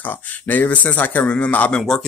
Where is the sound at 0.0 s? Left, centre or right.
Left.